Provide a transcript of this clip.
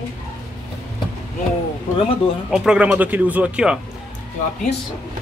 No programador, né? Olha o programador que ele usou aqui, ó. Tem uma pinça.